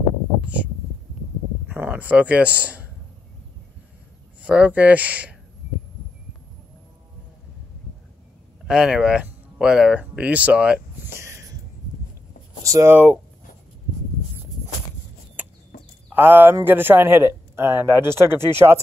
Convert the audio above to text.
Come on, focus. Focus. Anyway, whatever. But you saw it. So I'm going to try and hit it. And I just took a few shots.